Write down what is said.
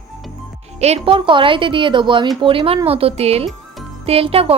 এরপর কড়াইতে দিয়ে দেবো আমি পরিমাণ মতো তেল। তেলটা